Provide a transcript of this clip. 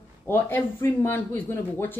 Or every man who is going to be watching.